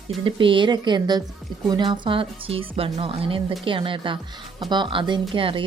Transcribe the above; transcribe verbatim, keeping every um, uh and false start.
ഇതിന്റെ പേരൊക്കെ എന്തോ കുനാഫ ചീസ് ബണ്ണോ അങ്ങനെ എന്തൊക്കെയാണ് കേട്ടോ. അപ്പോൾ അതെനിക്കറിയാം.